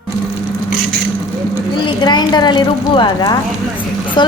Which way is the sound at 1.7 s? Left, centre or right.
Centre.